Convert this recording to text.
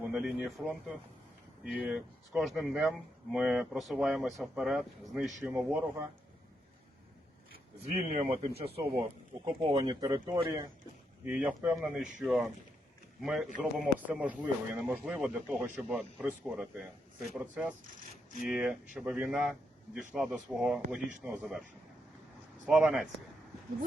На лінії фронту. І з кожним днем ми просуваємося вперед, знищуємо ворога, звільнюємо тимчасово окуповані території. І я впевнений, що ми зробимо все можливе і неможливе для того, щоб прискорити цей процес і щоб війна дійшла до свого логічного завершення. Слава нації!